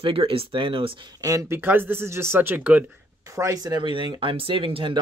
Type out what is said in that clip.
Figure is Thanos, and because this is just such a good price and everything, I'm saving $10.